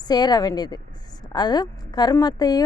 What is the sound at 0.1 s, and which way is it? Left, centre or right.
A woman's voice, centre.